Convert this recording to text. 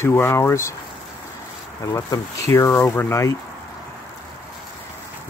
2 hours. I let them cure overnight.